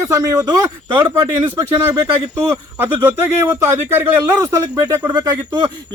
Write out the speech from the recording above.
ಸ್ವಾಮಿ, ಇವತ್ತು third party inspection ಆಗಬೇಕಾಗಿತ್ತು. ಅದ್ರ ಜೊತೆಗೆ ಇವತ್ತು ಅಧಿಕಾರಿಗಳೆಲ್ಲರೂ ಸ್ಥಳಕ್ಕೆ ಭೇಟಿ ಕೊಡಬೇಕಾಗಿತ್ತು.